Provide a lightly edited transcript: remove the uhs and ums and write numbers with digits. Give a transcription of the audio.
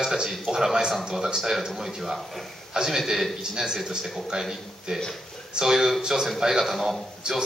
私たち小原舞さんと私平智之は初めて1年生として国会に行って、そういう諸先輩方の上。